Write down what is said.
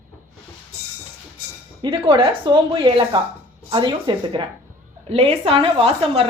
இது கூட சோம்பு, ஏலக்காய் அதையும் சேர்த்துக்கிறேன். லேசான வாசம் வர்ற